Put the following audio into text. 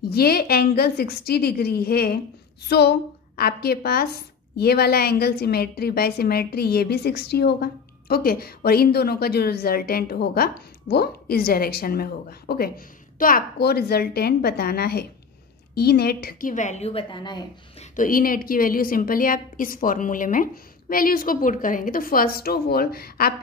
ये angle 60 degree है, सो आपके पास ये वाला angle symmetry by symmetry ये भी 60 होगा। ओके, और इन दोनों का जो रिजल्टेंट होगा वो इस डायरेक्शन में होगा। ओके, तो आपको रिजल्टेंट बताना है, ई नेट की वैल्यू बताना है। तो ई नेट की वैल्यू सिंपली आप इस फॉर्मूले में वैल्यूज को पुट करेंगे। तो first of all आप